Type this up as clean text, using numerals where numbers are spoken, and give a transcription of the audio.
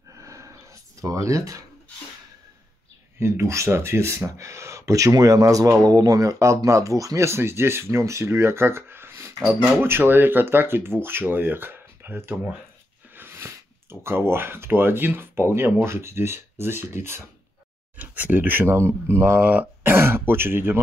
Туалет и душ, соответственно. Почему я назвал его номер одна двухместный? Здесь в нем селю я как одного человека, так и двух человек. Поэтому у кого кто один, вполне может здесь заселиться. Следующий нам на очереди.